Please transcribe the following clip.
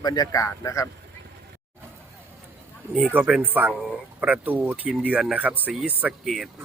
บรรยากาศนะครับ นี่ก็เป็นฝั่งประตูทีมเยือนนะครับศรีสะเกษ